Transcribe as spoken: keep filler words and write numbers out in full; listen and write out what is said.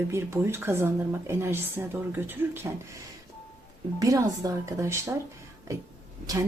Bir boyut kazandırmak enerjisine doğru götürürken biraz da arkadaşlar kendi